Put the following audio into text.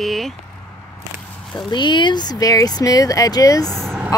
The leaves, very smooth edges.